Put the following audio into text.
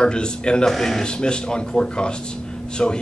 Charges ended up being dismissed on court costs, so he